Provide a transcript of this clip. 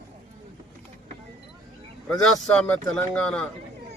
ప్రజాస్వామ్య Telangana.